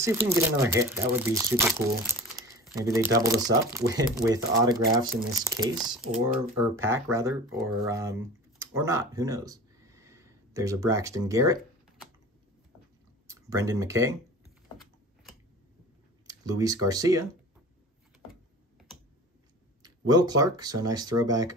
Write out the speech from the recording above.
See if we can get another hit. That would be super cool. Maybe they double this up with autographs in this case, or pack rather, or not. Who knows? There's a Braxton Garrett, Brendan McKay, Luis Garcia, Will Clark, so nice throwback.